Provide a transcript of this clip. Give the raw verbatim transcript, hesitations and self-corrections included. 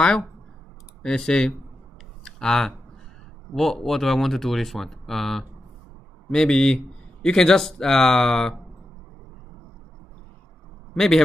File and say, ah, what what do I want to do this one? Uh, maybe you can just uh, maybe have.